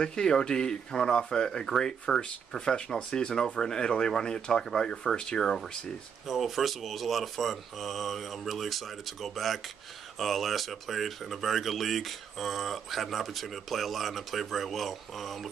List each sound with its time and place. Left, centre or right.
0.0 s speech: centre
6.2 s speech: centre